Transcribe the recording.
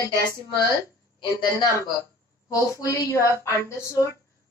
Decimal in the number. Hopefully you have understood.